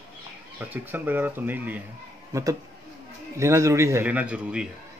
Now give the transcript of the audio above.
प्रशिक्षण वगैरह तो नहीं लिए हैं। मतलब लेना ज़रूरी है? लेना ज़रूरी है।